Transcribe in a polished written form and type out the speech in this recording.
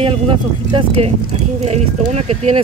Hay algunas hojitas que aquí había visto una que tiene.